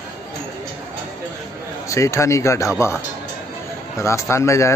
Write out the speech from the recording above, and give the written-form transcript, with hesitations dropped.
सेठानी का ढाबा, राजस्थान में जाए।